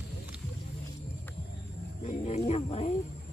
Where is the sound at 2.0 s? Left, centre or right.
Left.